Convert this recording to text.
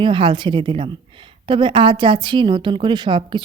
হাল ছেড়ে দিলাম। তবে আজ যাচ্ছি নতুন করে সব কিছু।